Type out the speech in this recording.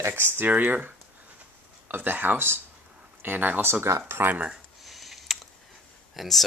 Exterior of the house, and I also got primer. And so.